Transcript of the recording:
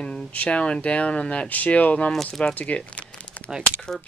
Chowing down on that shield, almost about to get like curb.